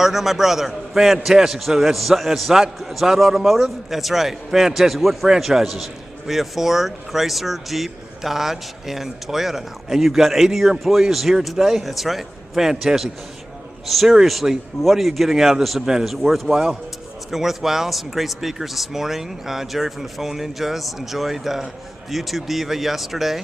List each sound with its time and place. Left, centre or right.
0.0 s a man's voice: centre